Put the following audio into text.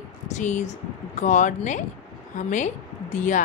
चीज़ God ने हमें दिया।